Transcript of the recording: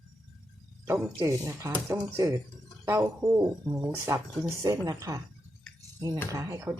ต้มจืดนะคะ ต้มจืดเต้าหู้หมูสับวุ้นเส้นนะคะ นี่นะคะ ให้เขา